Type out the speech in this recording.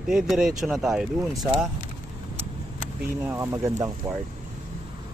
Didiretso na tayo dun sa pinakamagandang part.